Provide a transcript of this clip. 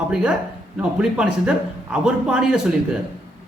அப்படிங்கிற நம்ம புலிப்பாணி சித்தர் அவர் பாணியில் சொல்லியிருக்கிறார்.